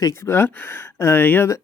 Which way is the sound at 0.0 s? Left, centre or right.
Left.